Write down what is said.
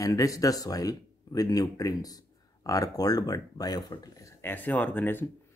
Enrich the soil with nutrients are called biofertilizer. ऐसे organism